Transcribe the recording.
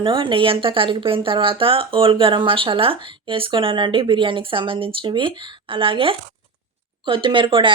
నెయ్యి అంతా కరిగిపోయిన తర్వాత ఓల్ గరం మసాలా వేసుకున్నానండి, బిర్యానీకి సంబంధించినవి. అలాగే కొత్తిమీర కూడా.